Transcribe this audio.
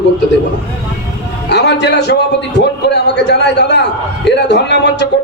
করতে দেব না। আমার জেলা সভাপতি ফোন করে আমাকে জানায়, দাদা এরা ধর্ণা মঞ্চ।